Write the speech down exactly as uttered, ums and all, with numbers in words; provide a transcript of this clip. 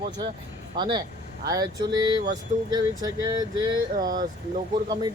છે. અને આ એકચ્યુઅલી વસ્તુ કેવી છે કે જે અ, લોકુર કમિટી.